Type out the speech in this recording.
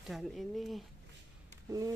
Dan ini.